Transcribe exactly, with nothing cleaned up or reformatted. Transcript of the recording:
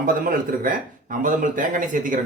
ஐம்பது எம்எல் எடுத்துருக்கிறேன். ஐம்பது எம்எல் தேங்காய் எண்ணெய் சேர்த்திக்கிறேன்.